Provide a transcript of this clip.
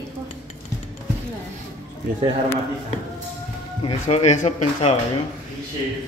Y ese es aromatizante. Eso pensaba yo. Sí.